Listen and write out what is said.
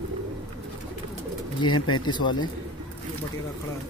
ये हैं 35 वाले। ये बटेरा खड़ा है।